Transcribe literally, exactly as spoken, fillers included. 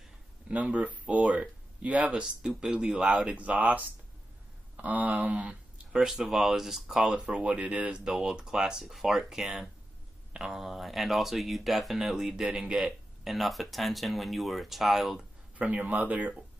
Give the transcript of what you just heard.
Number four, you have a stupidly loud exhaust. Um, first of all, let's just call it for what it is, the old classic fart can. Uh, and also, you definitely didn't get enough attention when you were a child from your mother.